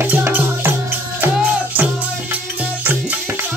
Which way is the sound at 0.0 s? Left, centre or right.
Right.